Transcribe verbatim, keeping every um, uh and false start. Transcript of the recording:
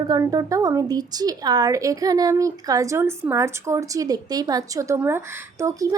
কন্ট্যুরটাও আমি দিচ্ছি। আর এখানে আমি কাজল স্মার্চ করছি, দেখতেই পাচ্ছ তোমরা। তো কীভাবে।